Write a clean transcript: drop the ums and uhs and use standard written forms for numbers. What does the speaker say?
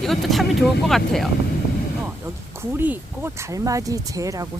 이것도 타면 좋을 것 같아요. 여기 굴이 있고 달맞이 재라고.